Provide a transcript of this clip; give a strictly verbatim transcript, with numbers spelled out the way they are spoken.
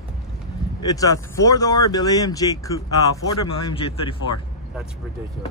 It's a four-door Millennium J, uh, four-door Millennium J thirty-four. That's ridiculous.